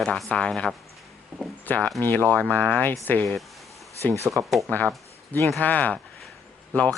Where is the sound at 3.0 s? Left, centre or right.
Left.